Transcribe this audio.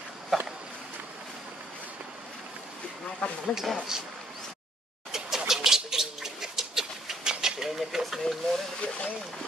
តោះ មកបាត់មកលឹកដែរ។ គេញ៉ាំពាក្យស្នេហ៍មកនេះពាក្យស្នេហ៍។